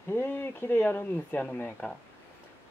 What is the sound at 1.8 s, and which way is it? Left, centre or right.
Speech, centre.